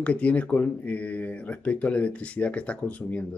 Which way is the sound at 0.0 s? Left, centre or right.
Left.